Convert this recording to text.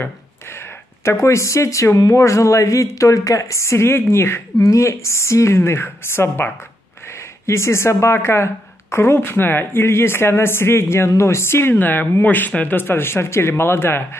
Такой сетью можно ловить только средних, не сильных собак. Если собака крупная или если она средняя, но сильная, мощная, достаточно в теле, молодая,